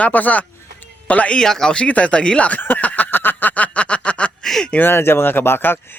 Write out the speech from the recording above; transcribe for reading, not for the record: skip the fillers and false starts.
Napa sa palaiyak, aw sige tayo tagilak. Yun na dyan, mga kabakak.